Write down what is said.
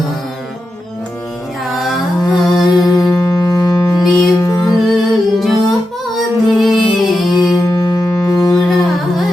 নিকুঞ্জ পথে।